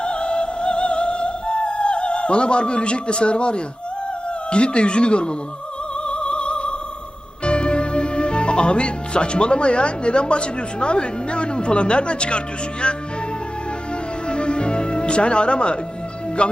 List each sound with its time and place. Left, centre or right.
0.0 s music: left
4.5 s speech: left
6.1 s opera: left
7.4 s speech: left
14.3 s music: left
16.4 s speech: left